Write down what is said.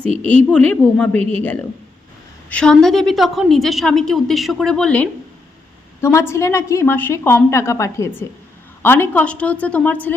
এই বলে বৌমা বেরিয়ে গেল। সন্ধ্যা দেবী তখন নিজের স্বামীকে উদ্দেশ্য করে বললেন, তোমার ছেলে নাকি এ মাসে কম টাকা পাঠিয়েছে, অনেক কষ্ট হচ্ছে তোমার ছেলে।